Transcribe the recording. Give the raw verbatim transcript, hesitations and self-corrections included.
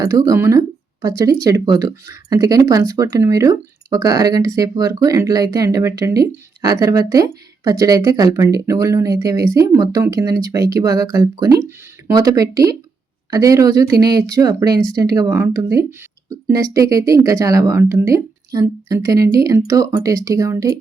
గమ్మున పచ్చడి చెడిపోదు. అందుకని పనసపొట్టును మీరు ఒక అరగంట సేపు వరకు ఎండలో అయితే ఎండబెట్టండి. ఆ తర్వాతే పచ్చడి అయితే కలపండి. నువ్వుల నూనె అయితే వేసి మొత్తం కింద నుంచి పైకి బాగా కలుపుకొని మూత పెట్టి అదే రోజు తినేయచ్చు. అప్పుడే ఇన్స్టెంట్గా బాగుంటుంది. నెక్స్ట్ డేకి అయితే ఇంకా చాలా బాగుంటుంది. అంతేనండి, ఎంతో టేస్టీగా ఉండే.